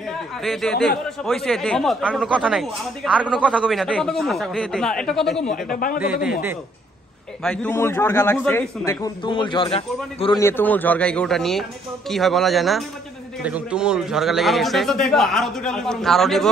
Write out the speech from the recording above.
দে দে দে, হইছে দে, আর কোনো কথা নাই, আর কোনো কথা কবি না, দে দে দে। না, এটা কথা কমু, এটা বাংলা কথা কমু। দে। ভাই তুমুল ঝরগা লাগছে, দেখুন তুমুল ঝরগা, গরু নিয়ে তুমুল ঝরগা, এই গরুটা নিয়ে কি হয় বলা যায় না। দেখুন তুমুল ঝরগা লেগে গেছে। আরো দিব।